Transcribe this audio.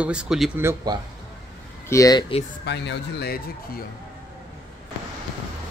Eu escolhi pro meu quarto, que é esse painel de LED aqui, ó.